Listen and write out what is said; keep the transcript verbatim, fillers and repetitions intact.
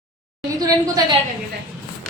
মিথুরেন কোথায়? দেখ আগে দেখ।